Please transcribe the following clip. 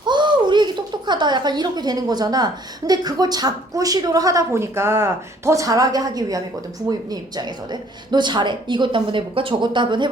아, 우리 애기 똑똑하다. 약간 이렇게 되는 거잖아. 근데 그걸 자꾸 시도를 하다 보니까 더 잘하게 하기 위함이거든. 부모님 입장에서는. 너 잘해. 이것도 한번 해볼까? 저것도 한번 해볼까?